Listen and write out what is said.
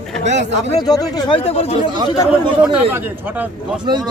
আপনারা যথেষ্ট সহায়তা করেছেন, এটা স্বীকার করুন। 6টা 10।